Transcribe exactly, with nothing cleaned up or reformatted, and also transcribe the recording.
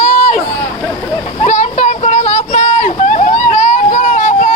প্রেম টেম করে লাভ নাই, প্রেম করে লাভ নাই।